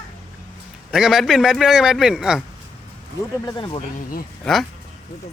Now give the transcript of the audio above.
எங்க மெட்வின், மெட்வின், எங்க மெட்வின்? ஆ. யூடியூப்ல தானே போடுறீங்க? ஆ.